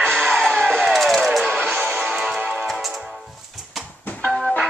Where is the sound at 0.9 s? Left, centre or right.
Centre.